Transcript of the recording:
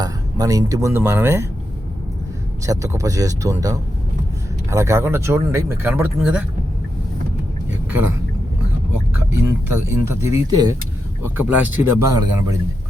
మన ఇంటి ముందు మనమే చెత్త కుప్ప చేస్తూ ఉంటాం. అలా కాకుండా చూడండి, మీకు కనబడుతుంది కదా, ఎక్కడ ఒక్క ఇంత ఇంత తిరిగితే ఒక్క ప్లాస్టిక్ డబ్బా అక్కడ కనబడింది.